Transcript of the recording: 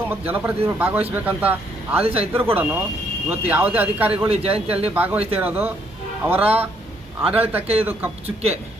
ಮತ್ತು ಜನಪ್ರತಿನಿಧಿಗಳು ಭಾಗವಹಿಸಬೇಕಂತ ಆದೇಶ ಇದ್ದರೂ ಕೂಡ ಇವತ್ತು ಯಾವುದೇ ಅಧಿಕಾರಿಗಳು ಈ ಜಯಂತಿಯಲ್ಲಿ ಭಾಗವಹಿಸ್ತಾ ಇರೋದು ಅವರ ಆಡಳಿತಕ್ಕೆ ಇದು ಕಪ್ಪು ಚುಕ್ಕೆ.